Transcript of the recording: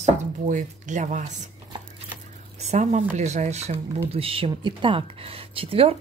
Судьбой для вас в самом ближайшем будущем. Итак, четверка.